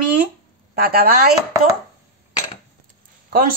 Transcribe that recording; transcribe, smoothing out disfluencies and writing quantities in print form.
Para acabar esto, con